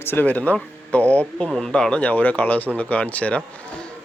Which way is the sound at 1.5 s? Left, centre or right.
Centre.